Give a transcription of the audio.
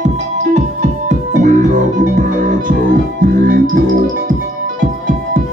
We are the metal people.